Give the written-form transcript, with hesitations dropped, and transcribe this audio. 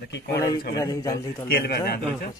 कि कणहरू छ भने जालीदेखि तल तेलमा जाँदो रहेछ।